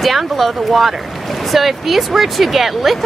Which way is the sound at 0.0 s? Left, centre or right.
Centre.